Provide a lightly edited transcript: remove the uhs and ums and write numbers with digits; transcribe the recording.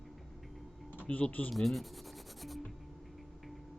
130 bin.